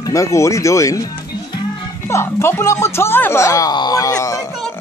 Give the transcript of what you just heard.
Michael, what are you doing? Oh, pumping up my tyre, mate. What do you think I'm